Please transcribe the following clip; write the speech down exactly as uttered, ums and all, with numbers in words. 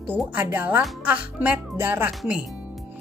Adalah Ahmed Daraghmeh.